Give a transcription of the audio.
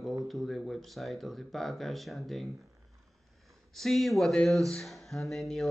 Go to the website of the package and then see what else and any